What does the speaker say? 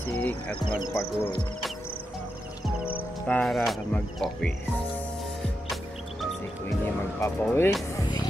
At magpagod para magpawis. Kasi kung hindi magpapawis,